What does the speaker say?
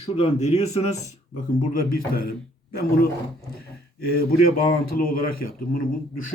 Şuradan deliyorsunuz. Bakın burada bir tane. Ben bunu buraya bağlantılı olarak yaptım. Bunu düşün.